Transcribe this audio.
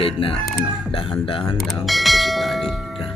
Na ano, dahan-dahan lang tapos itali ka.